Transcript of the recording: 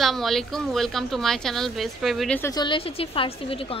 আসসালামু আলাইকুম, welcome to my channel best price ভিডিওসে চলে এসেছি ফার্সি বিউটি।